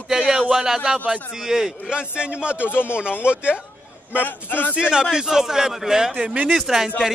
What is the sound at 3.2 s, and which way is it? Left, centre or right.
Speech, right.